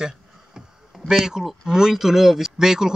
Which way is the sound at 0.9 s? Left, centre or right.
Centre.